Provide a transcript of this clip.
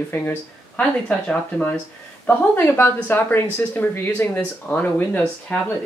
Your fingers, highly touch optimized. The whole thing about this operating system, if you're using this on a Windows tablet,